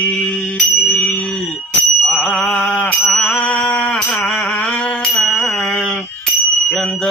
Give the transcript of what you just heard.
चंद.